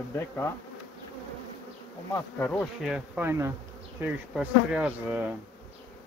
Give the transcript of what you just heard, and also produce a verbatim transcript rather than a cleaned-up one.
Deca, o mască roșie, faină, ce își păstrează.